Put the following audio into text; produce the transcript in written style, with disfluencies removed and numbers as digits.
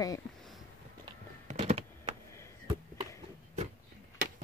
Right.